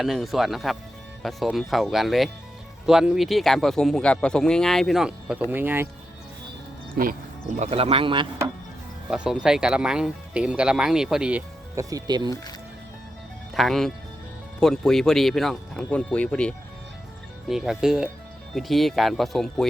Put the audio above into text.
หนึ่งส่วนนะครับ ผสมเข้ากันเลย ส่วนวิธีการผสมผมก็ผสมง่ายๆพี่น้องผสมง่ายๆนี่ผมเอากระมังมา ผสมใส่กระมังเต็มกระมังนี่พอดีก็สิเต็ม ถัง พ่นปุ๋ยพอดีพี่น้องถังพ่นปุ๋ยพอดี นี่ก็คือวิธีการผสมปุ๋ย